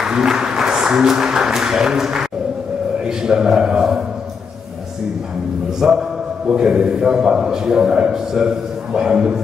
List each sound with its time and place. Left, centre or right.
0.0 s speech: centre
3.3 s a man's voice: centre
5.8 s a man's voice: centre